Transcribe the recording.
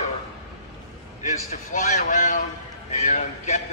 Is to fly around and get